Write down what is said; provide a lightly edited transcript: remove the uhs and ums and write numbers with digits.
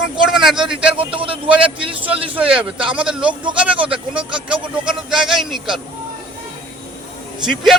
করবে না, তো রিটায়ার করতে করতে 2030-40 হয়ে যাবে। তা আমাদের লোক ঢোকাবে কোথায়? কোনো কাউকে ঢোকানোর জায়গাই নেই কারো। সিপিএম।